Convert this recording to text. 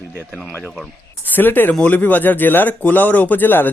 নামাজও পড়ব। সিলেটের মৌলভীবাজার জেলার কুলাউড়া উপজেলার।